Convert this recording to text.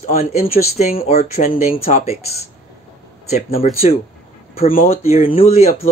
On interesting or trending topics. Tip number 2, promote your newly uploaded